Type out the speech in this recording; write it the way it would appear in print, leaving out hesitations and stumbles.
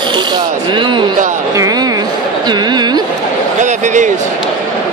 Putas, puta. ¿Qué decidís?